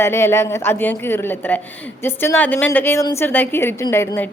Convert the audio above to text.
ഇല അധികം കീറില്ല അത്ര. ജസ്റ്റ് ഒന്ന് ആദ്യമേ എന്റെ കയ്യിൽ നിന്ന് ചെറുതായി കീറിയിട്ടുണ്ടായിരുന്നു.